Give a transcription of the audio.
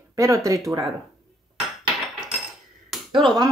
pero triturado. Lo vamos.